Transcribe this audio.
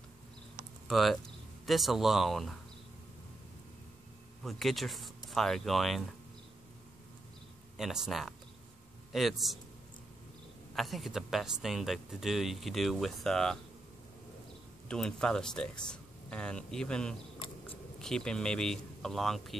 But this alone will get your fire going in a snap. I think it's the best thing that you could do with doing feather sticks, and even keeping maybe a long piece.